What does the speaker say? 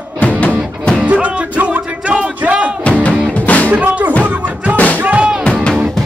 You know you do what they told ya. You know you who do it told ya.